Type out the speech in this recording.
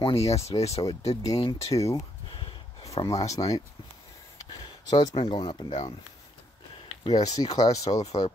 20 yesterday, so it did gain 2 from last night. So it's been going up and down. We got a C-class Solarflare